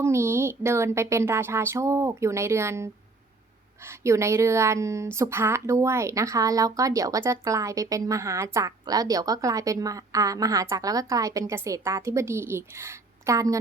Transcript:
งนี้เดินไปเป็นราชาโชคอยู่ในเรือนสุภะด้วยนะคะ แล้วก็เดี๋ยวก็จะกลายไปเป็นมหาจักร แล้วเดี๋ยวก็กลายเป็นมหาจักรแล้วก็กลายเป็นเกษตราธิบดีอีก การเงิน